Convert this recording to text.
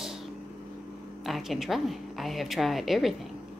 I can try. I have tried everything.